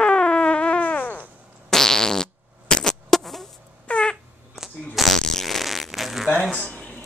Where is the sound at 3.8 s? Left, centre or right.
Centre.